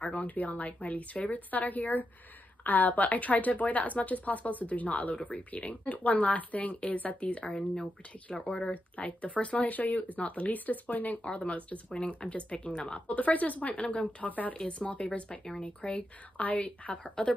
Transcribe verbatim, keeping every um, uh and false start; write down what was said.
Are going to be on like my least favorites that are here. Uh, but I tried to avoid that as much as possible so there's not a load of repeating. And one last thing is that these are in no particular order. Like the first one I show you is not the least disappointing or the most disappointing. I'm just picking them up. Well, the first disappointment I'm going to talk about is Small Favors by Erin A. Craig. I have her other